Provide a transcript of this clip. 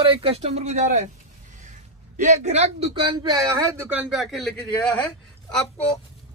एक कस्टमर को जा रहा है, ये ग्राहक दुकान पे आया है, दुकान पे आके लेके गया है। आपको।